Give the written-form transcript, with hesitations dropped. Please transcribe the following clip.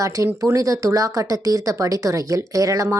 ஆற்றின் புனித துலாக்கட்ட தீர்த்த படித்துறையில் ஏராளமான.